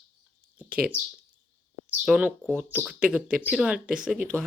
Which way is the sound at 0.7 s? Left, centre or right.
Right.